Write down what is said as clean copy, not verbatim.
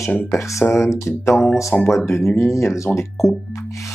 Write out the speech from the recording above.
Jeunes personnes qui dansent en boîte de nuit, elles ont des coupes.